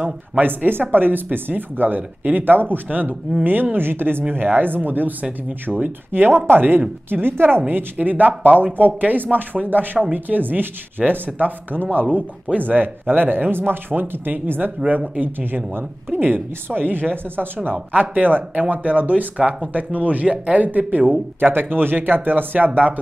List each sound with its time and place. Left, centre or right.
0.4 s speech: right
3.7 s speech: right
4.3 s speech: right
6.3 s speech: right
12.6 s speech: right